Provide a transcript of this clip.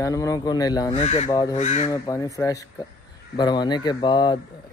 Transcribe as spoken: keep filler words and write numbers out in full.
जानवरों को नहलाने के बाद, हौजियों में पानी फ्रेश भरवाने के बाद।